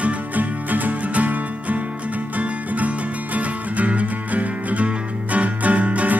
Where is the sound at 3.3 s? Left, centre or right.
Right.